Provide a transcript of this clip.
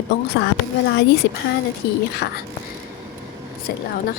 องศาเป็นเวลา 25 นาทีค่ะ เสร็จแล้วนะ